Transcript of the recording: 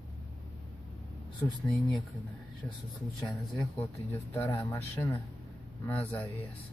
Собственно, и некогда. Сейчас вот случайно заехал, вот идет вторая машина на завес.